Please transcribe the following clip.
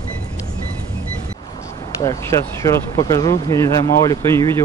Так, сейчас еще раз покажу. Я не знаю, мало ли кто не видел.